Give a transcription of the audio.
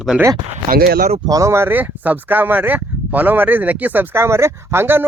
ರೀ. ಹಂಗೆ ಎಲ್ಲರೂ ಫಾಲೋ ಮಾಡ್ರಿ, ಸಬ್ಸ್ಕ್ರೈಬ್ ಮಾಡ್ರಿ, ಫಾಲೋ ಮಾಡ್ರಿ, ನಕ್ಕಿ ಸಬ್ಸ್ಕ್ರೈಬ್ ಮಾಡ್ರಿ ಹಂಗ.